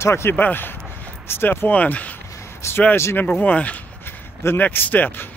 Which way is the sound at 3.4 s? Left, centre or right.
Left.